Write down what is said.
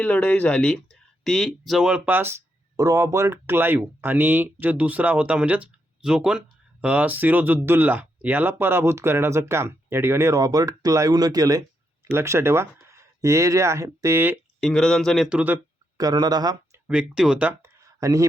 लढाई झाली ती जवळपास रॉबर्ट क्लाईव्ह आणि जो दुसरा होता म्हणजेच जो कोण सिराजुद्दौला याला पराभूत करण्याचं काम या ठिकाणी रॉबर्ट क्लाईव्हनं केलं आहे. लक्षात ठेवा, हे जे आहे ते इंग्रजांचं नेतृत्व करणारा हा व्यक्ती होता आणि ही.